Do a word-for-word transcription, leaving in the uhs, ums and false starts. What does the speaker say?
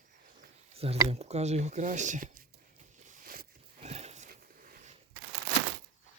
Зараз я вам покажу його краще.